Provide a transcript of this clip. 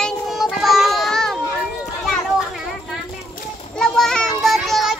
งูปลอม อย่าลงนะ ระวังโดนจระ